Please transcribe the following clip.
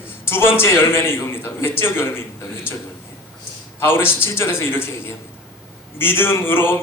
두 번째 열매는 이겁니다. 외적 열매입니다. 외적 열매. 바울은 17절에서 이렇게 얘기합니다. 믿음으로.